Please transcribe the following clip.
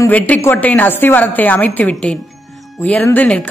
வெற்றி கோட்டையின் அஸ்திவாரத்தை அமைத்து விட்டேன். உயர்ந்து நிற்க.